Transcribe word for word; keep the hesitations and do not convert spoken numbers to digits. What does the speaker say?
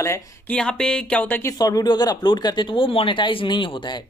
है कि यहाँ पे क्या होता है कि शॉर्ट वीडियो अगर अपलोड करते हैं तो वो मोनेटाइज नहीं होता है।